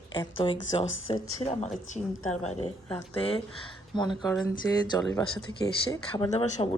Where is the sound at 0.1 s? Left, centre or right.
Centre.